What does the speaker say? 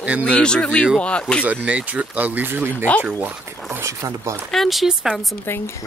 In the review Was a leisurely walk. Leisurely nature walk. Oh, she found a bug. And she's found something.